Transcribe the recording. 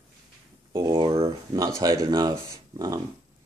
or not tight enough.